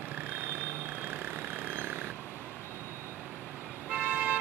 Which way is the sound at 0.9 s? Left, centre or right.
Right.